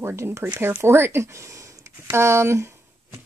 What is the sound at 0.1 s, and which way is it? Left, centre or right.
Speech, right.